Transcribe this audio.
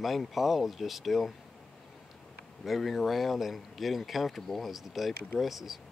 Main pile is just still moving around and getting comfortable as the day progresses.